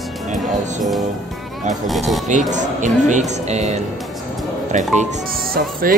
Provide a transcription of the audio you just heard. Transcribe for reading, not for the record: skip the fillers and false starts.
And also I forget suffix, infix, and prefix. Suffix.